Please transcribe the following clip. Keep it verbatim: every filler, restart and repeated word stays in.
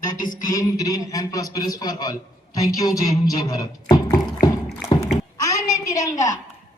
That is clean, green and prosperous for all. Thank you. Jai Hind, Jai Bharat. आन है तिरंगा.